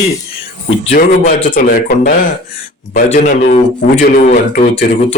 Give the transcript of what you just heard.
ఉద్యోగ బాధ్యత లేకుండా భజనలు పూజలు అంటూ తిరుగుతూ.